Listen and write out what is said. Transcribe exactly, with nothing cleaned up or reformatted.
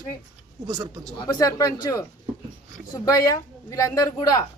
ఉప సర్పంచ్ ఉప సర్పంచ్ సుబ్బయ్య, వీళ్ళందరూ కూడా.